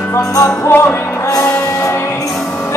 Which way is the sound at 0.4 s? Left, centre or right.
Left.